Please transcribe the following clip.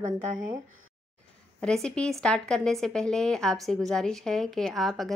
बनता है। Recipe start करने से पहले आपसे गुजारिश है कि आप अगर